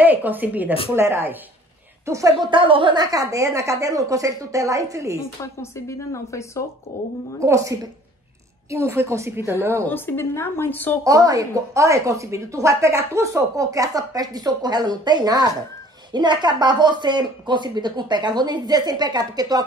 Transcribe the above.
Ei, concebida, fuleiragem. Tu foi botar a Lohan na cadeia no conselho tutelar, infeliz. Não foi concebida, não. Foi socorro, mãe. Concebida. E não foi concebida, não? Concebida na mãe de socorro. Olha, concebida, tu vai pegar tua socorro, que essa peste de socorro ela não tem nada. E não acabar você, concebida, com pecado. Vou nem dizer sem pecado, porque tu é uma